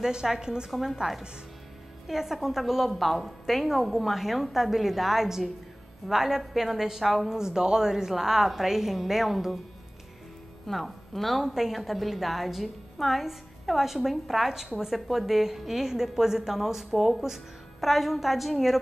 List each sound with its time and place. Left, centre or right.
0.0 s a woman's voice: centre
0.7 s a woman's voice: centre
2.0 s a woman's voice: centre
7.3 s a woman's voice: centre
10.7 s a woman's voice: centre